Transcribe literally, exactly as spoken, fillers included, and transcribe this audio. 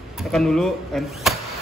Tekan dulu N.